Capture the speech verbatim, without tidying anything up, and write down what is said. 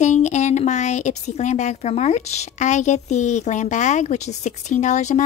In my Ipsy Glam Bag for March, I get the Glam Bag, which is sixteen dollars a month.